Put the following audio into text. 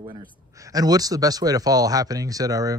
Winners. And what's the best way to follow happenings at our